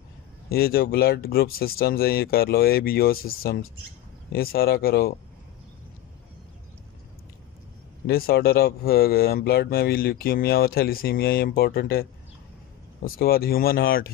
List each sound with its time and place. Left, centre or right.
0.5 s a man's voice: left
8.1 s a man's voice: left
13.2 s a man's voice: left